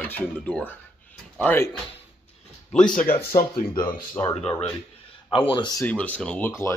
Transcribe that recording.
Tune the door. All right, at least I got something done, started already. I want to see what it's going to look like.